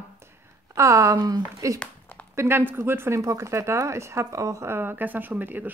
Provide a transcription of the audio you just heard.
Ich bin ganz gerührt von dem Pocket Letter. Ich habe auch gestern schon mit ihr gesprochen.